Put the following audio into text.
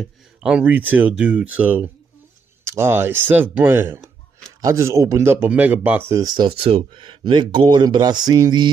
I'm retail dude, so. All right, Seth Brown. I just opened up a mega box of this stuff, too. Nick Gordon, but I seen these.